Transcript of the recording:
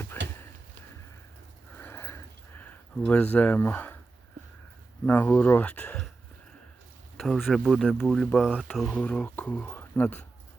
Веземо на город. То вже буде бульба того року. Над.